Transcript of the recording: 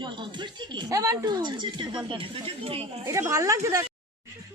এ বান্টু, এটা ভাল লাগছে দেখ।